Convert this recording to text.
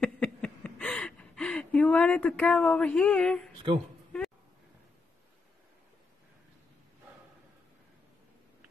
You wanted to come over here. Let's go.